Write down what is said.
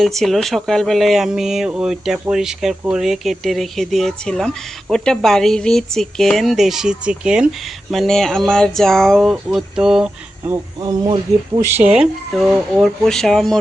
ছিল। সকালবেলায় আমি ওইটা পরিষ্কার করে কেটে রেখে দিয়েছিলাম। ওটা বাড়িরই চিকেন, দেশি চিকেন। মানে আমার যাও ও তো মুরগি পুষে, তো ওর পোষা।